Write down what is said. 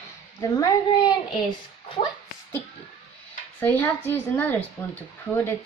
The margarine is quite sticky, so you have to use another spoon to put it